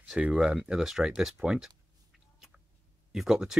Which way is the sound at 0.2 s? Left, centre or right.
Centre.